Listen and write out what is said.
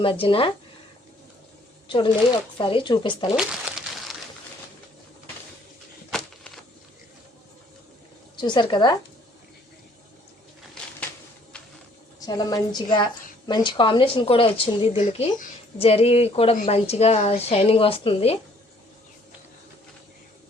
మధ్యన చూడండి, ఒకసారి చూపిస్తాను. చూసారు కదా, చాలా మంచిగా మంచి కాంబినేషన్ కూడా వచ్చింది. దీనికి జరీ కూడా మంచిగా షైనింగ్ వస్తుంది.